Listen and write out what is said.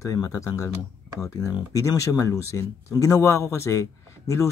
Ito ay matatanggal mo. O, tingnan mo. Pwede mo siya malusin. So, ang ginawa ko kasi,